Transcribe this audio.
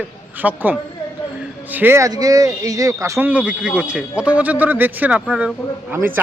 সক্ষম। সে আজকে এই যে কাসন্দ বিক্রি করছে, কত বছর ধরে দেখছেন আপনার এরকম? আমি।